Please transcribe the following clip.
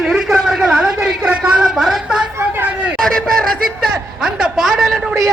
இருக்கிறவர்கள் அலங்கரிக்கிற காலம் வரத்தான் போகிறது. கோடி பேர் ரசித்த அந்த பாடலினுடைய.